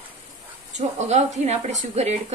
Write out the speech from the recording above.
જો અગાઉથી આપણે શુગર એડ